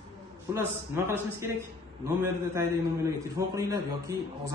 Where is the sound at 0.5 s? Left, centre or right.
Centre.